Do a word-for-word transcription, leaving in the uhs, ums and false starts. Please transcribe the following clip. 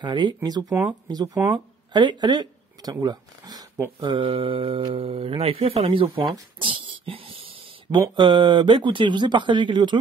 Allez, mise au point, mise au point. Allez, allez. Putain, oula. Bon, euh, je n'arrive plus à faire la mise au point. Bon, euh, bah écoutez, je vous ai partagé quelques trucs.